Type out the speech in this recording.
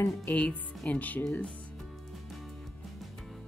8 inches.